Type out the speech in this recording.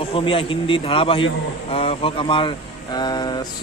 অসমীয়া হিন্দী ধাৰাবাহিক হওক, আমাৰ।